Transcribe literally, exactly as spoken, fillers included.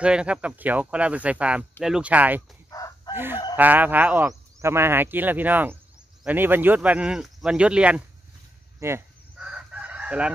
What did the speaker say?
เคยนะครับกับเขียวโคราชบอนไซฟาร์มและลูกชาย พาพาออกทำมาหากินแล้วพี่น้อง วันนี้วันหยุดวันวันหยุดเรียน เนี่ย กำลัง